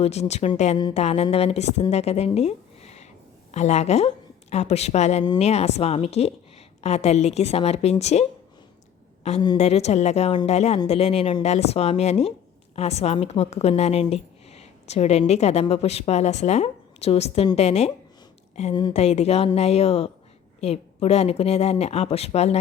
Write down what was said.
పూజించుకుంటే ఎంత ఆనందం అనిపిస్తుందో కదండి. అలాగా ఆ పుష్పాలన్నీ ఆ స్వామికి, ఆ తల్లికి సమర్పించి అందరూ చల్లగా ఉండాలి, అందులో నేను ఉండాలి స్వామి అని ఆ స్వామికి మొక్కుకున్నానండి. చూడండి కదంబ పుష్పాలు అసలు చూస్తుంటేనే ఎంత ఇదిగా ఉన్నాయో. ఎప్పుడు అనుకునేదాన్ని ఆ పుష్పాలు.